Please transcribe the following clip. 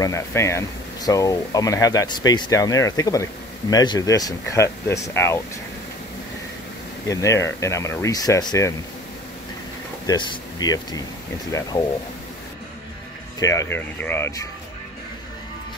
Run that fan. So I'm gonna have that space down there. I think I'm gonna measure this and cut this out in there, and I'm gonna recess in this VFD into that hole. Okay, out here in the garage.